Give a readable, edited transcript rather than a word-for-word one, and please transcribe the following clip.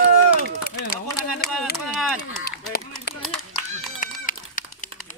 Tepuk tangan, tepuk tangan, tepuk tangan.